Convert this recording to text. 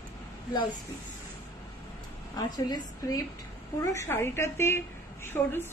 Blouse piece, আঁচলের script, পুরো শাড়িটাতে সরু।